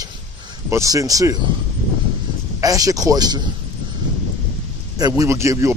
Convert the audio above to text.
But sincere. Ask your question, and we will give you a